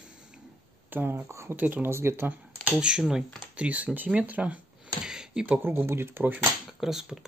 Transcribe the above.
Так, вот это у нас где-то толщиной 3 сантиметра. И по кругу будет профиль, как раз под